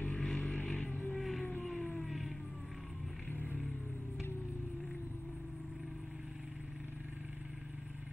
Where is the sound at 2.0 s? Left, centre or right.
Centre.